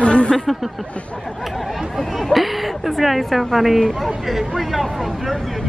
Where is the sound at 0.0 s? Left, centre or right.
Left.